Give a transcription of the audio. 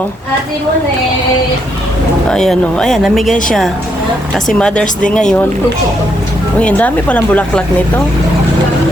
Ate Monet. Ayan o. Ayan, namigay siya. Kasi Mother's Day ngayon. Uy, ang dami palang bulaklak nito.